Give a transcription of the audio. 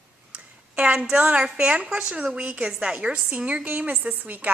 And Dylan, our fan question of the week is that your senior game is this weekend.